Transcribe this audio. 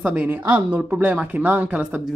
Bene. Hanno il problema che manca la stabilizzazione.